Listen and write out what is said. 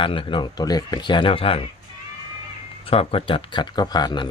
นะพี่น้องตัวเลขเป็นแค่แนวทาง ชอบก็จัดขัดก็ผ่านนั่น